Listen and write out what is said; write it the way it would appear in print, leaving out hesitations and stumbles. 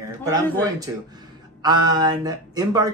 But I'm going to. On Embark.